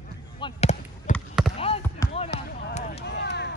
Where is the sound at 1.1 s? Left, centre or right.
Centre.